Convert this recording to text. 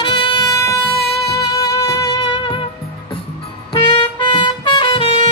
(no speech)